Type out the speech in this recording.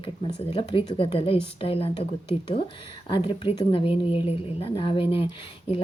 Cut ಮಾಡಿಸೋದೆಲ್ಲ ಪ್ರೀತುಗೆ ಅದೆಲ್ಲ ಇಷ್ಟ ಇಲ್ಲ ಅಂತ ಗೊತ್ತಿತ್ತು. ಆದರೆ ಪ್ರೀತುಗೆ ನಾವೇನು ಹೇಳಿರಲಿಲ್ಲ. ನಾವೇನೇ ಇಲ್ಲ.